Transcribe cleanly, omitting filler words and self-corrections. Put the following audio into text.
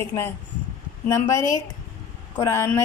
लिखना है। Number 1 Quran.